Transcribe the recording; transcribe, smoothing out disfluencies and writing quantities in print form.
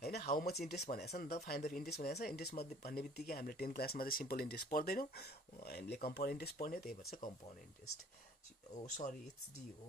होइन? How much interest भनेको छ नि त, find the interest भनेको छ। इन्ट्रेस्ट मध्ये भन्ने बित्तिकै हामीले 10 क्लासमा चाहिँ सिम्पल इन्ट्रेस्ट पढ्दैनौँ, हामीले कम्पाउन्ड इन्ट्रेस्ट पढ्ने, त्यही भएर चाहिँ compound interest. Oh sorry, it's D हो।